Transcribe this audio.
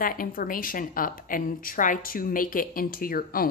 That information up and try to make it into your own.